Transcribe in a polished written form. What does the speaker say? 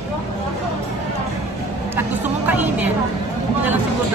At gusto mong kainin, hindi na lang siguro.